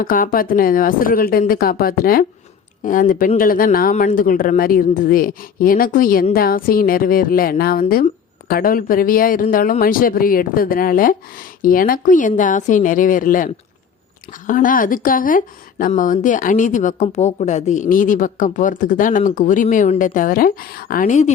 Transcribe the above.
காப்பாற்றின அசுரர்கள்ட்டேருந்து காப்பாற்றின அந்த பெண்களை தான் நான் மணந்து கொள்கிற மாதிரி இருந்தது. எனக்கும் எந்த ஆசையும் நிறைவேறல. நான் வந்து கடவுள் பிறவியாக இருந்தாலும் மனுஷ பிறவி எடுத்ததுனால எனக்கும் எந்த ஆசையும் நிறைவேறல. ஆனால் அதுக்காக நம்ம வந்து அநீதி பக்கம் போகக்கூடாது. நீதி பக்கம் போகிறதுக்கு தான் நமக்கு உரிமை உண்டே தவிர அநீதி.